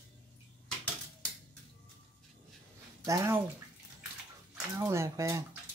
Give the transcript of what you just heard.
Đau. Đau nè phèn.